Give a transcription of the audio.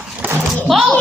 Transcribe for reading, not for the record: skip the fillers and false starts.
Oh!